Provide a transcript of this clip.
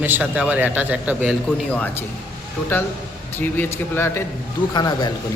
এর সাথে আবার অ্যাটাচ একটা ব্যালকনিও আছে। টোটাল 3 BHK ফ্ল্যাটে দুখানা ব্যালকনি।